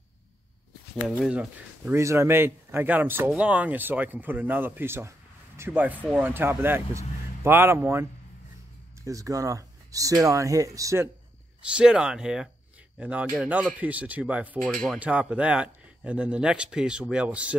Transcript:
Yeah, the reason I got them so long is so I can put another piece of 2x4 on top of that, because bottom one is gonna sit on here, and I'll get another piece of 2x4 to go on top of that, and then the next piece will be able to sit.